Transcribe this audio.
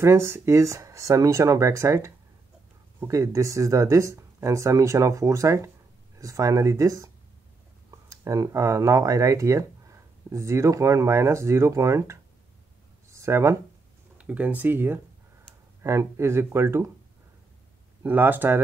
Difference is summation of backsight. Okay, this is the this, and summation of foresight is finally this. And now I write here 0 point minus 0.7, you can see here, and is equal to last error.